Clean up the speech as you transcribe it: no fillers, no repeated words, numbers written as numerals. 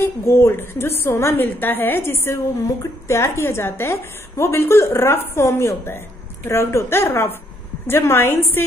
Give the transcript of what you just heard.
Gold जो सोना मिलता है जिससे वो मुकुट तैयार किया जाता है वो बिल्कुल रफ फॉर्म में होता है, रग्ड होता है, रफ। जब माइन से।